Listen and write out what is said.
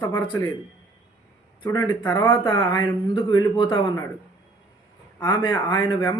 స్వస్థపరచలేదు. చూడండి, తర్వాత ఆయన ముందుకు వెళ్ళిపోతామన్నాడు. ఆమె ఆయన.